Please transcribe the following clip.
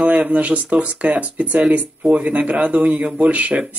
Николаевна Жестовская, специалист по винограду, у нее больше